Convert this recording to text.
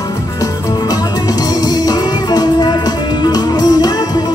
My baby even left me nothing.